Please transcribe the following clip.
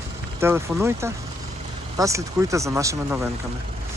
Телефонуйте та слідкуйте за нашими новинками.